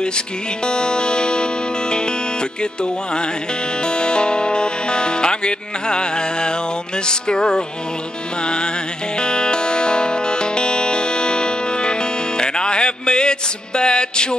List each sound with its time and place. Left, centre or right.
0.7 s music: left
3.8 s speech: left
9.2 s music: left